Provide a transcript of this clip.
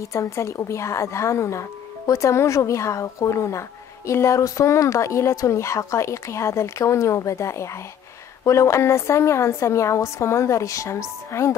تمتلئ بها أذهاننا وتموج بها عقولنا إلا رسوم ضئيلة لحقائق هذا الكون وبدائعه. ولو أن سامعا سمع وصف منظر الشمس عند.